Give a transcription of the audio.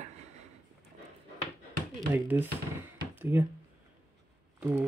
Like this, ठीक है। तो।